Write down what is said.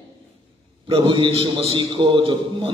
प्रभु यीशु मसीह को जो।